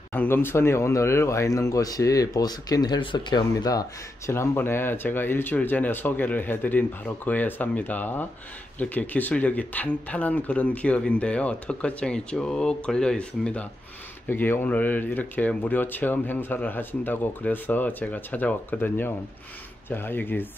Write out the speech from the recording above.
황금손이 오늘 와 있는 곳이 보스킨 헬스케어입니다. 지난번에 제가 일주일 전에 소개를 해드린 바로 그 회사입니다. 이렇게 기술력이 탄탄한 그런 기업인데요. 특허증이 쭉 걸려 있습니다. 여기 오늘 이렇게 무료 체험 행사를 하신다고 그래서 제가 찾아왔거든요. 자, 여기.